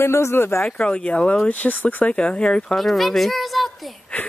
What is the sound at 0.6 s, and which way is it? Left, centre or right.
Speech, centre.